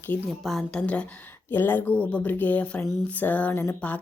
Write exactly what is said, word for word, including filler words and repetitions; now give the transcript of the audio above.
ಹಾಕಿದ್ನಪ್ಪ ಅಂತಂದ್ರೆ ಎಲ್ಲರಿಗೂ ಒಬ್ಬೊಬ್ಬರಿಗೆ ಫ್ರೆಂಡ್ಸ್ ನೆನಪು.